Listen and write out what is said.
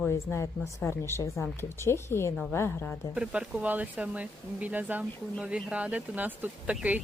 Із найатмосферніших замків Чехії Нове Граде. Припаркувалися ми біля замку Нові Градет. У нас тут такий